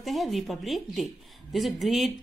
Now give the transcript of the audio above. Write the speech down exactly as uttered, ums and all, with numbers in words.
हैं Republic Day. This great.